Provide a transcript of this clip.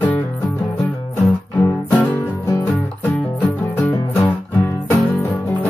(no speech)